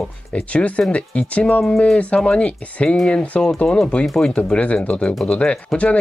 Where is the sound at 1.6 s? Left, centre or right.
Centre.